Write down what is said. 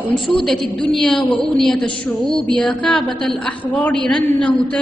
أنشودة الدنيا وأغنية الشعوب، يا كعبة الأحرار رن.